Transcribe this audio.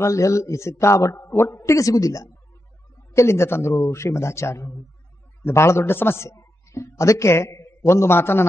ಎಲ್ಲಿ ಸಿಗ್ತಾ ಒಟ್ಟಿಗೆ ಸಿಗುವುದಿಲ್ಲ. ಎಲ್ಲಿಂದ ತಂದರು ಶ್ರೀಮದಾಚಾರ್ಯರು? ಇದು ಬಹಳ ದೊಡ್ಡ ಸಮಸ್ಯೆ. ಅದಕ್ಕೆ ಒಂದು ಮಾತನ್ನು.